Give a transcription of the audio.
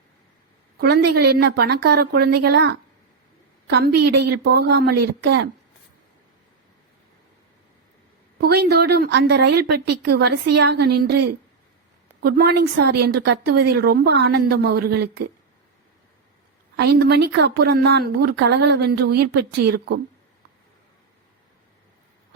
குழந்தைகள் என்ன பணக்கார குழந்தைகளா? கம்பி இடையில் போகாமல் இருக்க. புகைந்தோடும் அந்த ரயில் பெட்டிக்கு வரிசையாக நின்று good morning sir என்று கத்துவதில் ரொம்ப ஆனந்தம் அவர்களுக்கு. 5 மணிக்கு அப்புறம்தான் ஊர் கலகலவென்று உயிர் பெற்று இருக்கும்.